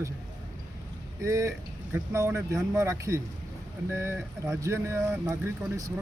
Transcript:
છે. એ ઘટનાઓને ધ્યાનમાં રાખી અને રાજ્યના નાગરિકોની સુરક્ષા.